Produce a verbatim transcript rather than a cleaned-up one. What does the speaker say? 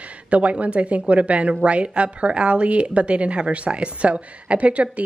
The white ones I think would have been right up her alley, but they didn't have her size. So I picked up these.